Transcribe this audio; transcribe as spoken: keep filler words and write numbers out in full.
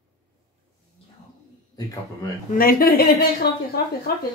Ik kap ermee. Nee, nee, nee, nee, grapje, grapje, grapje.